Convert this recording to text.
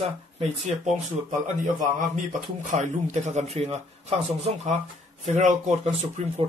Hmeichhia pawngsual palh a nih avanga mi pathum khai lum te kha kan hring a, khang zawng zawng kha Federal Court kan Supreme Court.